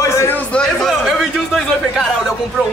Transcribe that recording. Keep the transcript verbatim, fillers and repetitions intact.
Os dois. Ele falou, eu vendi os dois hoje. Falei, caralho, o Léo comprou um.